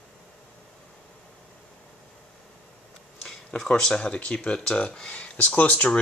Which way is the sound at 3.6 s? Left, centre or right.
Centre.